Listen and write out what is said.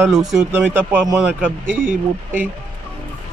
O senhor também tá com a mão na cabeça. Ei, meu. Ei.